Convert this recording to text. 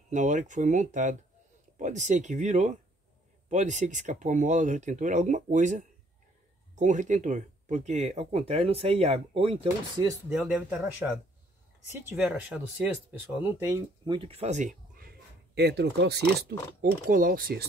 Na hora que foi montado. Pode ser que virou, pode ser que escapou a mola do retentor, alguma coisa com o retentor, porque ao contrário não sai água. Ou então o cesto dela deve estar rachado. Se tiver rachado o cesto, pessoal, não tem muito o que fazer. É trocar o cesto ou colar o cesto.